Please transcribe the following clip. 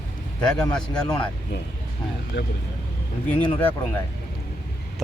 ઢેગા માસિંગા લોણાર. હા, એનું રેકોર્ડિંગ.